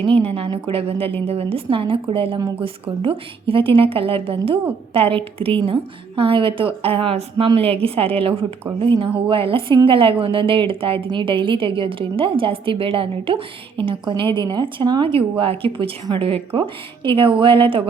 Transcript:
ಇನ್ನು ನಾನು ಕೂಡ ಬಂದು ಅಲ್ಲಿಂದ ಬಂದು ಸ್ನಾನ ಕೂಡ ಎಲ್ಲ ಮುಗಿಸ್ಕೊಂಡು, ಇವತ್ತಿನ ಕಲರ್ ಬಂದು ಪ್ಯಾರೆಟ್ ಗ್ರೀನು. ಇವತ್ತು ಮಾಮೂಲಿಯಾಗಿ ಸ್ಯಾರಿ ಎಲ್ಲ ಉಟ್ಕೊಂಡು, ಇನ್ನು ಹೂವು ಎಲ್ಲ ಸಿಂಗಲಾಗಿ ಒಂದೊಂದೇ ಇಡ್ತಾ ಇದ್ದೀನಿ. ಡೈಲಿ ತೆಗೆಯೋದ್ರಿಂದ ಜಾಸ್ತಿ ಬೇಡ ಅಂದ್ಬಿಟ್ಟು ಇನ್ನು ಕೊನೆ ದಿನ ಚೆನ್ನಾಗಿ ಹೂವು ಹಾಕಿ ಪೂಜೆ ಮಾಡಬೇಕು. ಈಗ ಹೂವು ಎಲ್ಲ.